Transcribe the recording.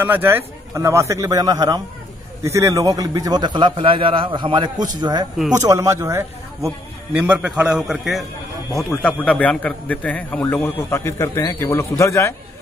बजाना जायज़ और नवासे के लिए बजाना हराम। इसीलिए लोगों के बीच बहुत इख्तिलाफ फैलाया जा रहा है और हमारे कुछ जो है, कुछ उलमा जो है वो मिंबर पे खड़ा होकर के बहुत उल्टा पुल्टा बयान कर देते हैं। हम उन लोगों को ताकीद करते हैं कि वो लोग सुधर जाएं।